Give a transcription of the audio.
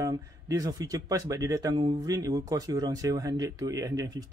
Days of Future Past, but dia datang dengan Wolverine, it will cost you around 700 to 850.